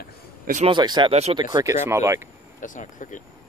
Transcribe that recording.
It smells like sap. That's what the cricket smelled like. That's not a cricket.